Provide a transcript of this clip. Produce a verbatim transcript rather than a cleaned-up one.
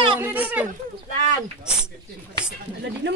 Lang.